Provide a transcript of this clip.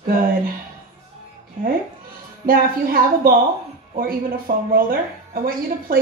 Good. Okay. Now, if you have a ball or even a foam roller, I want you to